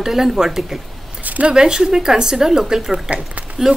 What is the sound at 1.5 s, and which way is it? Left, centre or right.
Speech, centre.